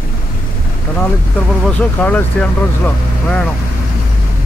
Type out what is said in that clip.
Tenali Tirupati bus Kalahasti ఎంట్రన్స్లో ప్రయాణం.